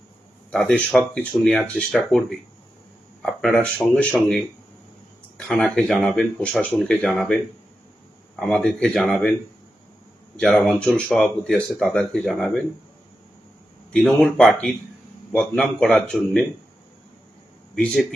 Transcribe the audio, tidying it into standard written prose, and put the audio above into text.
তাদের সব কিছু নেওয়ার চেষ্টা করবে, আপনারা সঙ্গে সঙ্গে থানাকে জানাবেন, প্রশাসনকে জানাবেন, আমাদেরকে জানাবেন, যারা অঞ্চল সভাপতি আছে তাদেরকে জানাবেন। তৃণমূল পার্টির বদনাম করার জন্যে বিজেপি।